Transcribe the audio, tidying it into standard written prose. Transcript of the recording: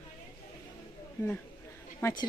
На.